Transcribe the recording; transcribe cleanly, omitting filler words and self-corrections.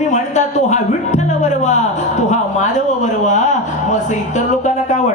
म्हणता तो हा विठ्ठल बरवा, तो हा माधव बरवा, मग असं इतर लोकांना का वाटतं?